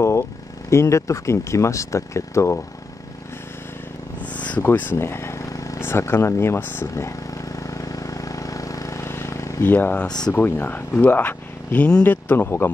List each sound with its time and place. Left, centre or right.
0.0 s speech: left
4.2 s a sound: left
4.6 s speech: left
4.9 s a sound: left
5.8 s speech: left
6.9 s vehicle: left
9.0 s vehicle: left
9.6 s speech: left